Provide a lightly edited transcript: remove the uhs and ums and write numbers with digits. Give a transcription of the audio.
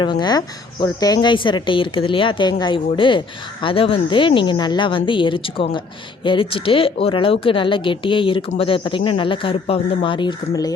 ஒரு தேங்காய் சிரட்டை இருக்குது இல்லையா, தேங்காய் ஓடு, அதை வந்து நீங்கள் நல்லா வந்து எரிச்சுக்கோங்க. எரிச்சிட்டு ஓரளவுக்கு நல்லா கெட்டியாக இருக்கும்போது அது பார்த்திங்கன்னா நல்லா கருப்பாக வந்து மாறி இருக்கும் இல்லையா.